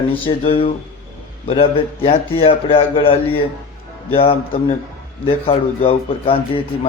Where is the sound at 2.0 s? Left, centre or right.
Left.